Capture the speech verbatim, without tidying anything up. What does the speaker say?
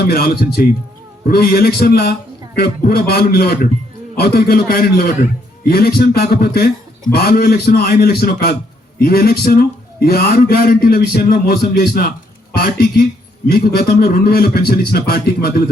మీరు ఆలోచన చేయండి. ఇప్పుడు ఈ ఎలక్షన్ లా ఇక్కడ బూర బాలు నిలబడ్డాడు, అవతలకెళ్ళి ఒక ఆయన నిలబడ్డాడు. ఈ ఎలక్షన్ కాకపోతే బాలు ఎలక్షన్ ఆయన ఎలక్షన్ కాదు. ఈ ఎలక్షన్ ఈ ఆరు గ్యారంటీల విషయంలో మోసం చేసిన పార్టీకి, మీకు గతంలో రెండు వేల పెన్షన్ ఇచ్చిన పార్టీకి మధ్యలో.